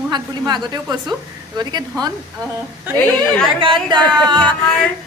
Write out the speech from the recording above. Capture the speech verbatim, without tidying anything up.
হাত বুলি মই আগতেও কৈছোঁ। গতিকে ধন। আমাৰ।